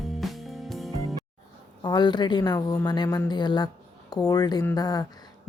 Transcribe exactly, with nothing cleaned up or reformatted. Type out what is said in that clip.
Already ನಾವು ಮನೆ ಮಂದಿ ಎಲ್ಲ ಕೋಲ್ಡಿಂದ.